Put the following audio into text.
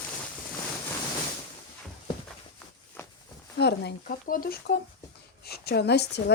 Гарненька подушка, що на стілець.